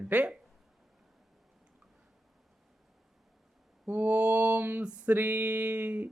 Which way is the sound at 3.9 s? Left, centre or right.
Right.